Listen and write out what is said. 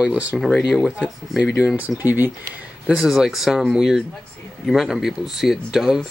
Listening to radio with it, maybe doing some TV. This is like some weird, you might not be able to see it, dove.